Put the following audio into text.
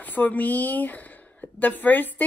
For me, the first day.